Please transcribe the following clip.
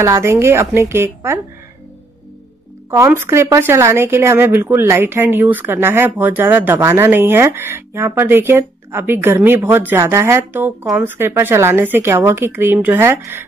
चला देंगे अपने केक पर। कॉम्ब स्क्रेपर चलाने के लिए हमें बिल्कुल light hand use करना है, बहुत ज़्यादा दबाना नहीं है। यहाँ पर देखिए अभी गर्मी बहुत ज़्यादा है तो कॉम्ब स्क्रेपर चलाने से क्या हुआ कि क्रीम जो है